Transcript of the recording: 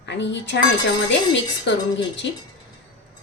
आणि ही छान याच्यामध्ये मिक्स करून घ्यायची.